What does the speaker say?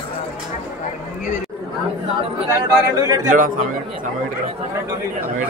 ഇല്ലടാ, സമയം എടുക്കണം, സമയം.